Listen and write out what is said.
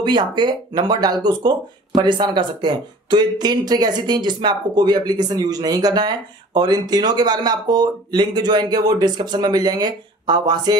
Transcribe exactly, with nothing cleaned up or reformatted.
भी यहाँ पे नंबर डाल के उसको परेशान कर सकते हैं। तो ये तीन ट्रिक ऐसी थी जिसमें आपको कोई भी एप्लीकेशन यूज नहीं करना है और इन तीनों के बारे में आपको लिंक जो है इनके वो डिस्क्रिप्शन में मिल जाएंगे, आप वहां से।